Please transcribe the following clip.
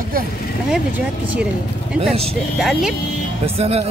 ما هي فيديوهات كتير اهي، انت تقلب. بس أنا.